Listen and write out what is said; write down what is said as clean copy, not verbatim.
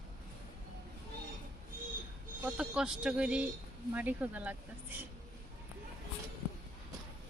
কত কষ্ট করি মাটি খোঁজা লাগতেছে।